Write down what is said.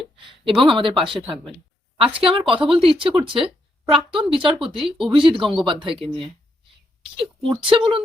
এবং আমাদের পাশে থাকবেন। আজকে আমার কথা বলতে ইচ্ছে করছে প্রাক্তন বিচারপতি অভিজিৎ গঙ্গোপাধ্যায়কে নিয়ে। কি করছে বলুন?